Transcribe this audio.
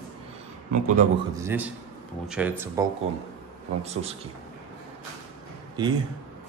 Ну, куда выход здесь? Получается балкон французский. И